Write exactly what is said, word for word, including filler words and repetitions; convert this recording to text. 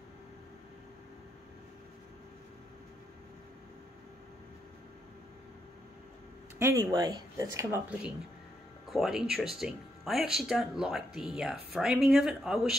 Anyway, that's come up looking quite interesting. I actually don't like the uh, framing of it. I wish